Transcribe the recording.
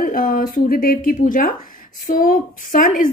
सूर्य देव की पूजा। So sun is